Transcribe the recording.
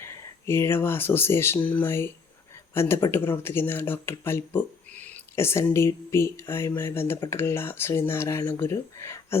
ഈഴവ അസോസിയേഷനുമായി ബന്ധപ്പെട്ട് പ്രവർത്തിക്കുന്ന doctor Palpu, SNDP ആയുമായി ബന്ധപ്പെട്ടുള്ള ശ്രീനാരായണ ഗുരു.